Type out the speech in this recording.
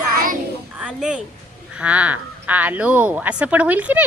आले. हा, आलो असं पण होईल की नाही?